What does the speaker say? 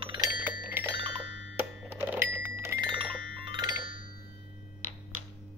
(no speech)